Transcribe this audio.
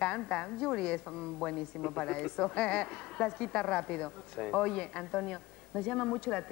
Encanta. Yuri es buenísimo para eso. Las quita rápido. Sí. Oye, Antonio, nos llama mucho la